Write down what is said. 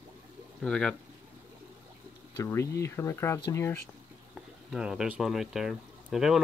I got 3 hermit crabs in here. No, there's one right there. If anyone